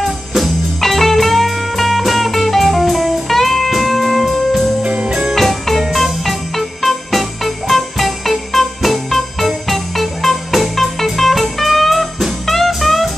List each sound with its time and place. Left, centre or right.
0.7 s music: centre
4.8 s music: right
5.3 s music: centre